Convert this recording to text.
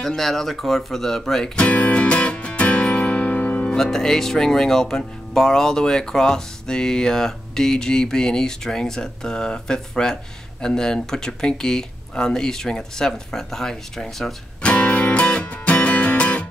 Then that other chord for the break. Let the A string ring open, bar all the way across the D, G, B, and E strings at the 5th fret, and then put your pinky on the E string at the 7th fret, the high E string. So it's.